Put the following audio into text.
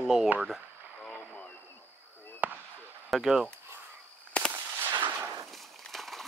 Lord. Oh my God. I go.